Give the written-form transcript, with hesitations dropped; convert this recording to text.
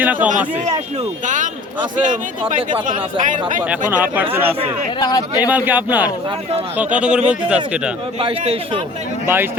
না কম আছে? আছে, অর্ধেক পার্সেন্ট আছে এখন, হাফ। এখন হাফ পার্সেন্ট আছে। এই মাল কি আপনার? কত করে বলতেছে আজকে এটা? 22-2300। 22।